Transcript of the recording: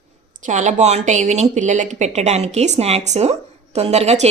చాలా బాగుంటాయి ఈవినింగ్ పిల్లలకి పెట్టడానికి స్నాక్స్. తొందరగా.